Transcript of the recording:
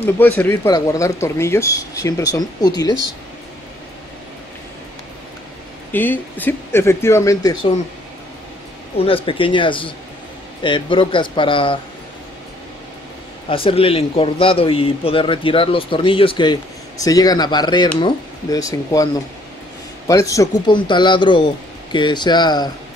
Me puede servir para guardar tornillos, siempre son útiles. Y sí, efectivamente son unas pequeñas brocas para hacerle el encordado y poder retirar los tornillos que se llegan a barrer, ¿no? De vez en cuando. Para esto se ocupa un taladro que sea